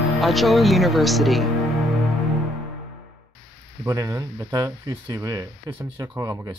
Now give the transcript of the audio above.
Ochoa University. 이번에는 Metaheuristic을 시스템 최적화 과목에.